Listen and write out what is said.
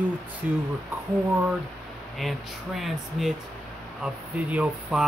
To record and transmit a video file.